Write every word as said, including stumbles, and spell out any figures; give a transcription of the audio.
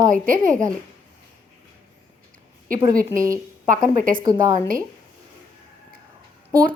అయితే వేగాలి. ఇప్పుడు వీటిని పక్కన పెట్టేసుకుందాం అండి. పూర్తి.